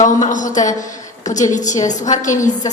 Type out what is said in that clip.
Ma ochotę podzielić się sucharkiem i z